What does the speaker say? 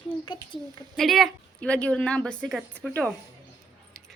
ನಡೀರ. ಇವಾಗ ಇವ್ರನ್ನ ಬಸ್ಸಿಗೆ ಹತ್ಸ್ಬಿಟ್ಟು.